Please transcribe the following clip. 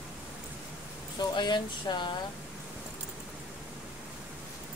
So, ayan siya.